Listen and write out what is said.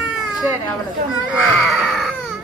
சரி, அவ்வளவுதான்.